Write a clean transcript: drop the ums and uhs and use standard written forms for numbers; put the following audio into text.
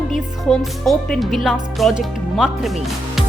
Homes open villas project మాత్రమే.